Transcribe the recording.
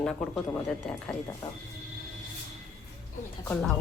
রান্না করবো তোমাদের দেখাই, দাঁড়াও। দেখো লাউ।